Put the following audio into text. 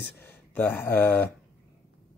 The